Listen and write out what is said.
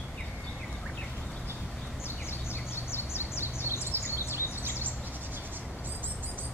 (no speech)